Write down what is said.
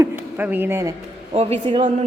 ഇപ്പം വീണേനെ. ഓഫീസുകളൊന്നും.